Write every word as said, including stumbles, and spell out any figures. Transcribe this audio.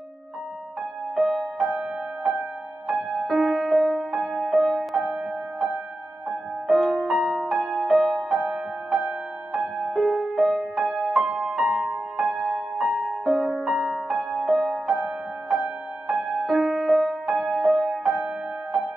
(no speech)